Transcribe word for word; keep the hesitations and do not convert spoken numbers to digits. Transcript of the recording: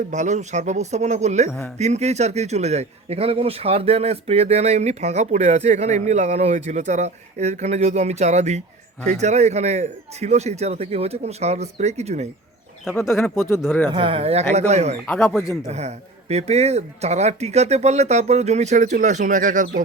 ভালো সার ব্যবস্থাপনা করলে হ্যাঁ। তিন কেজি চার কেজি চলে যায়। এখানে কোনো সার দেওয়া নাই, স্প্রে দেওয়া নাই, এমনি ফাঁকা পড়ে আছে। এখানে এমনি লাগানো হয়েছিল চারা। এখানে যেহেতু আমি চারা দিই, সেই চারা এখানে ছিল, সেই চারা থেকে হয়েছে, কোনো সার স্প্রে কিছু নেই। তারপর তো এখানে প্রচুর ধরে আছে। হ্যাঁ, এক লাখাই হয়। আগা পর্যন্ত। হ্যাঁ, পেঁপে চারা টিকাতে পারলে তারপরে জমি ছেড়ে চলে আসুন, একা একা।